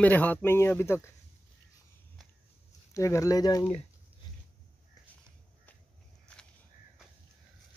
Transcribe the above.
मेरे हाथ में ही है अभी तक, ये घर ले जाएंगे।